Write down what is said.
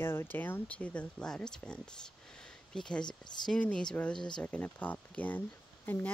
Go down to the lattice fence because soon these roses are going to pop again.